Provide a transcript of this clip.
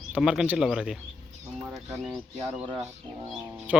તમારે કન કેટલા વર્ષ થયા? અમારા કને 4 વર્ષ.